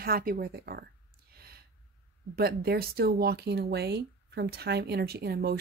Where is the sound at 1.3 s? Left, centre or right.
Right.